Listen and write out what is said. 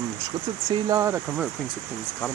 Schrittezähler. Da können wir übrigens gerade